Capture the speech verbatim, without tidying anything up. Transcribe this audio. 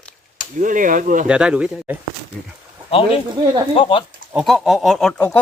เหลือเลยเหรอเบื่อ เดี๋ยวได้ดูวิธี เอานี่ก็ก่อน เอาก็เอาเอาเอาเอาก็